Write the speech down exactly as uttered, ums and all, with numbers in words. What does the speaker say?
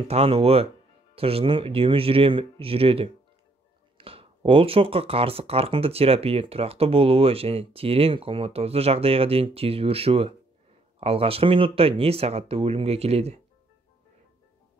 Тануы, Т Ж-ның үдемі жүреді. Ол шокқа қарсы қарқынды терапия тұрақты болуы және терең коматозды жағдайға дейін тез өршуі. Алғашқы минутта не сағатта өлімге әкеледі.